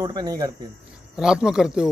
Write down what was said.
Road पे नहीं करते। रात में करते हो?